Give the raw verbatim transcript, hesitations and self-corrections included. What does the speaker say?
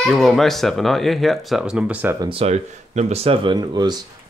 You're almost seven, aren't you? Yep, so that was number seven. So number seven was.